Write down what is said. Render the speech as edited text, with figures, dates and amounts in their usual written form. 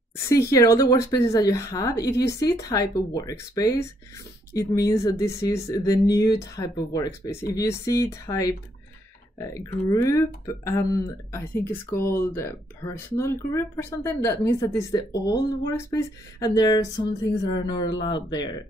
See here all the workspaces that you have. If you see type of workspace, it means that this is the new type of workspace. If you see type group, and I think it's called personal group or something, that means that this is the old workspace and there are some things that are not allowed there.